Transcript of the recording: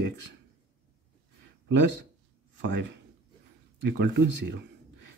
X plus 5 equal to 0।